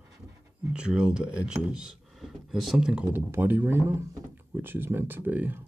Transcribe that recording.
Drill the edges. There's something called a body reamer, which is meant to be.